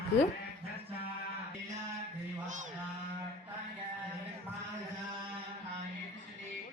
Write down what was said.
இருக்கு.